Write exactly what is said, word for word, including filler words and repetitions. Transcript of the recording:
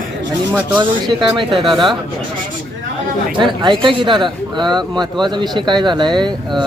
आणि महत्त्वाचा विषय काय माहीत आहे दादा? नाही, ऐका की दादा, अं, महत्त्वाचा विषय काय झाला आहे?